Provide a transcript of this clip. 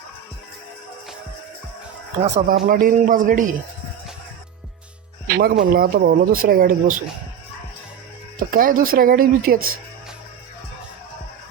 असा तर आपला डेरिंगबाज गडी. मग म्हणलं आता भाऊला दुसऱ्या गाडीत बसू, तर काय दुसऱ्या गाडीत बी तेच.